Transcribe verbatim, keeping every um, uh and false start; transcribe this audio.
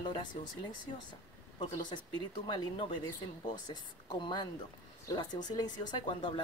La oración silenciosa, porque los espíritus malignos obedecen voces, comando. La oración silenciosa es cuando hablamos.